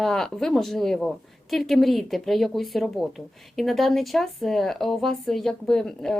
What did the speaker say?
Ви, можливо, тільки мрієте про якусь роботу. І на даний час у вас якби.